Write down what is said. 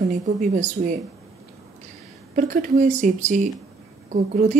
होने को विवश हुए। प्रकट हुए शिव जी को क्रोधित।